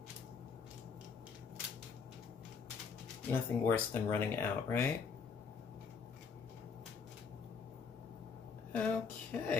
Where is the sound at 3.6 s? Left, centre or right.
Centre.